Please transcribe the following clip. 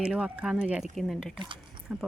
ആക്കാമെന്ന് വിചാരിക്കുന്നുണ്ട് കേട്ടോ. അപ്പോൾ.